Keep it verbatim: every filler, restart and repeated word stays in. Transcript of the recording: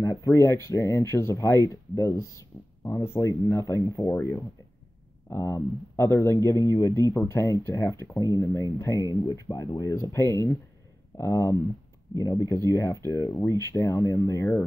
That three extra inches of height does honestly nothing for you, um, other than giving you a deeper tank to have to clean and maintain, which, by the way, is a pain, um, you know, because you have to reach down in there.